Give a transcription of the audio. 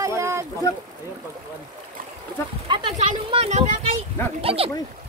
Ay, pagsalong mo, nabi kay.